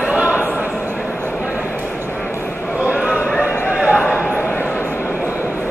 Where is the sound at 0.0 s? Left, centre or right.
Right.